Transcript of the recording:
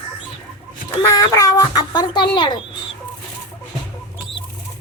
അമ്മ, ആ പ്രാവ് അപ്പുറത്തല്ലാണ്.